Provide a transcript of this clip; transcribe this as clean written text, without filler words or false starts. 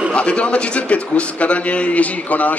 A teď tu máme 35 z Kadaně Jiří Konáš.